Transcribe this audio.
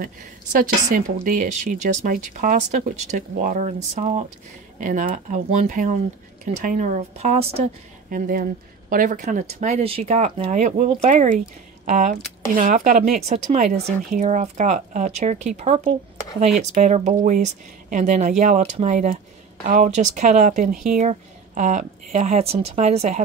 Such a simple dish. You just made your pasta, which took water and salt, and a 1 pound container of pasta, and then whatever kind of tomatoes you got. Now, it will vary. You know, I've got a mix of tomatoes in here. I've got Cherokee Purple. I think it's Better Boys, and then a yellow tomato. All just cut up in here. I had some tomatoes that had